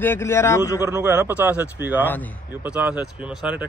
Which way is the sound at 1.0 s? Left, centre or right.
Centre.